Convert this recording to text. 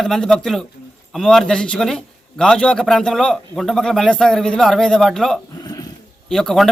మంది భక్తులు అమ్మవారిని దర్శించుకొని గాజువాక ప్రాంతంలో గుంటమక్కల మల్లేశ్వర వీధిలో 65వ వార్డులో ఈ యొక్క కొండ.